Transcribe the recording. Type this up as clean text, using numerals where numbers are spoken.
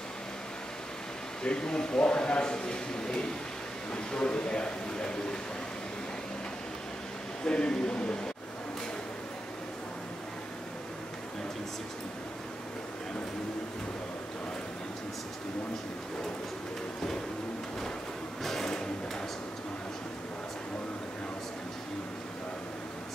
Jay Gould bought the house in 1880, and then shortly after he had Louis Frank. Same thing with windows. 1961. Anna Gould died in 1961. She was the oldest daughter of Jay Gould. She owned the house at the time. She was the last owner of the house, and she died in